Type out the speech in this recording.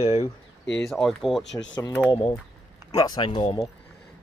Do is I've bought just some normal, well, I say normal,